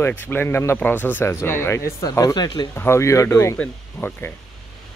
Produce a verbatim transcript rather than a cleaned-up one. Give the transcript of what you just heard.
Explain them the process as well, right? Yeah, yeah, Yes, sir, How, definitely. How you are doing? Open. Okay.